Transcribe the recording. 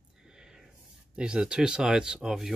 These are the two sides of